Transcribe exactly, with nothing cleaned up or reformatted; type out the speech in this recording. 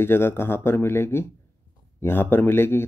जगह कहाँ पर मिलेगी? यहाँ पर मिलेगी।